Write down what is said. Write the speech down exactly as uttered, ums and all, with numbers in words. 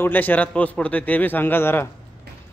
कुठल्या शहरात पाऊस पडतोय ते बी सांगा जरा.